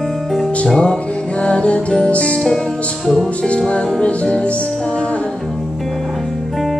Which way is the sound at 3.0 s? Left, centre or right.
Centre.